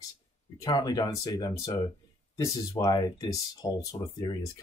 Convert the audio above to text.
We currently don't see them, so this is why this whole sort of theory has come.